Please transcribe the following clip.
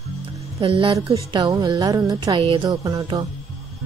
എല്ലാവർക്കും ഇഷ്ടമാവും. എല്ലാവരും ഒന്ന് ട്രൈ ചെയ്ത് നോക്കണം കേട്ടോ.